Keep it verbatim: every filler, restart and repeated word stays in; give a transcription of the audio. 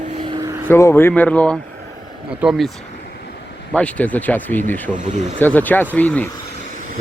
Село вимерло, натомість, бачите, за час війни що будують. Це за час війни.